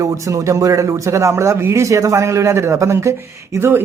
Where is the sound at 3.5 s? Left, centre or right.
Right.